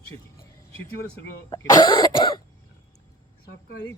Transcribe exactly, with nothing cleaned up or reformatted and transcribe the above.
शेती शेतीवर सगळं केलं. सकाळी.